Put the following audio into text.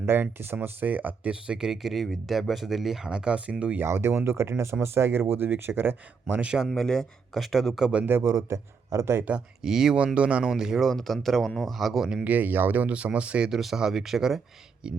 ಹೆಂಡತಿ ಸಮಸ್ಯೆ, ಅತ್ತೆ ಸೊಸೆ ಕಿರಿಕಿರಿ, ವಿದ್ಯಾಭ್ಯಾಸದಲ್ಲಿ, ಹಣಕಾಸಿಂದು ಯಾವುದೇ ಒಂದು ಕಠಿಣ ಸಮಸ್ಯೆ ಆಗಿರ್ಬೋದು ವೀಕ್ಷಕರೇ, ಮನುಷ್ಯ ಅಂದಮೇಲೆ ಕಷ್ಟ ದುಃಖ ಬಂದೇ ಬರುತ್ತೆ, ಅರ್ಥ ಆಯ್ತಾ? ಈ ಒಂದು ನಾನು ಒಂದು ಹೇಳೋ ಒಂದು ತಂತ್ರವನ್ನು ಹಾಗೂ ನಿಮಗೆ ಯಾವುದೇ ಒಂದು ಸಮಸ್ಯೆ ಇದ್ದರೂ ಸಹ ವೀಕ್ಷಕರೇ.